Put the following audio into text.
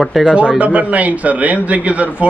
दुपट्टे का size 499 sir, range देखिए सर।